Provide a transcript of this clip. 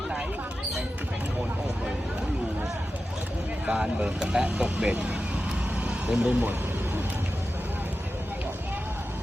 ไหนไปขึ้นไปข้างบนโอ้โหรู บานเบิกกระแปะตกเบ็ด เต็มไปหมด